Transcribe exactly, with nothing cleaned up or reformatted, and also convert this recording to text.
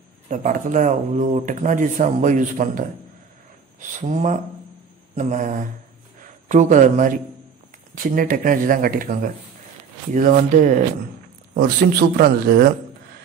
இந்த படத்தில் அவ்வளோ டெக்னாலஜிஸ் தான் ரொம்ப யூஸ் பண்ணுறேன். சும்மா நம்ம ட்ரூ கலர் மாதிரி சின்ன டெக்னாலஜி தான் காட்டியிருக்காங்க. இதில் வந்து ஒரு சீன் சூப்பராக இருந்தது.